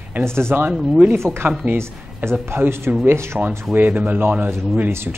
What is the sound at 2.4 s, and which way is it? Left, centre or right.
Speech, right.